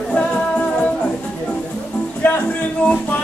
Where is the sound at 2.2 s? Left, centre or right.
Left.